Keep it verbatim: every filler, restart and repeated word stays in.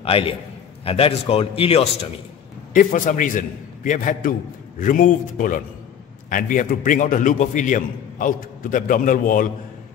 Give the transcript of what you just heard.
Ileum, and that is called ileostomy. If for some reason we have had to remove the colon and we have to bring out a loop of ileum out to the abdominal wall,